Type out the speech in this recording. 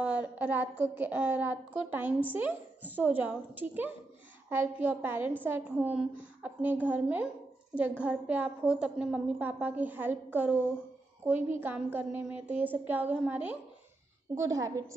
और रात को टाइम से सो जाओ, ठीक है। Help your parents at home, अपने घर में जब घर पे आप हो तो अपने मम्मी पापा की हेल्प करो कोई भी काम करने में। तो ये सब क्या हो गया हमारे गुड हैबिट्स।